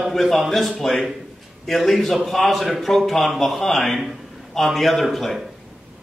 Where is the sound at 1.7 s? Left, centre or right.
Centre.